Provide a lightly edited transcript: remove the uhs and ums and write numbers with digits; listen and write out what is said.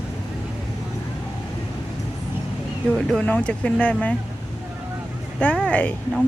ดูดูน้องจะขึ้นได้ไหม ได้น้อง